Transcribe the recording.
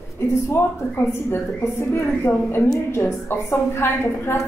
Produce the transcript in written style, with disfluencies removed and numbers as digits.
It is worth to consider the possibility of emergence of some kind of craft.